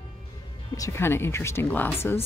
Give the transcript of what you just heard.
These are kind of interesting glasses.